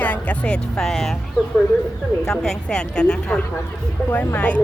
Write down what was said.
งานเกษตรแฟร์ กำแพงแสนกันนะคะ กล้วยไม้